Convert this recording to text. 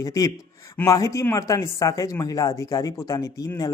હતી. માહિતી મળતાની સાથે જ મહિલા અધિકારી પોતાની ટીમને